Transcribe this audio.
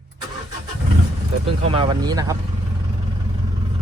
แต่เพิ่งเข้ามาวันนี้นะครับ